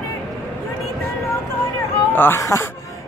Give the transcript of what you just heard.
You need to look harder. Oh.